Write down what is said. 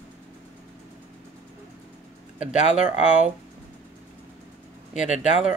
A dollar off. You had a dollar